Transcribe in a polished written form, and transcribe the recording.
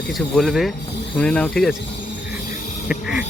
কিছু বলবে শুনে নাও, ঠিক আছে?